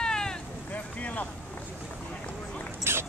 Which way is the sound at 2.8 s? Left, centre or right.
Right.